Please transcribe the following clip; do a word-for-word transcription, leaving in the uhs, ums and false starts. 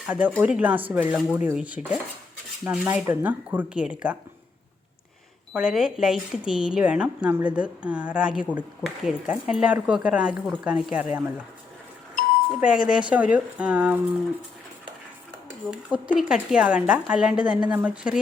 അത് ഒരു ഗ്ലാസ് വെള്ളം കൂടി ഒഴിച്ചിട്ട് നന്നായിട്ടൊന്ന് കുറുക്കിയെടുക്കാം. വളരെ ലൈറ്റ് തീയിൽ വേണം നമ്മളിത് റാഗി കൊടു കുറുക്കിയെടുക്കാൻ. എല്ലാവർക്കുമൊക്കെ റാഗി കുറുക്കാനൊക്കെ അറിയാമല്ലോ. ഇപ്പോൾ ഏകദേശം ഒരു ഒത്തിരി കട്ടിയാകണ്ട, അല്ലാണ്ട് തന്നെ നമ്മൾ ചെറിയ.